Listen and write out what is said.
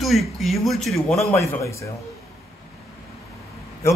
있고 이물질이 워낙 많이 들어가 있어요.